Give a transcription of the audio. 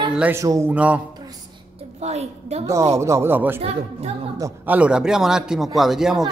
L'ESO 1. Poi dopo, aspetta. Dopo. Allora, apriamo un attimo qua, vediamo.